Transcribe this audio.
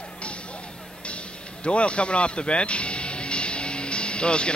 Doyle coming off the bench. Doyle's going